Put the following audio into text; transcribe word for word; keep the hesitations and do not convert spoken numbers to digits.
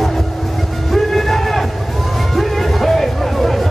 Trinidad! Trinidad!